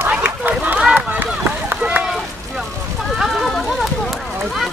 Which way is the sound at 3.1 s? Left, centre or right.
Centre.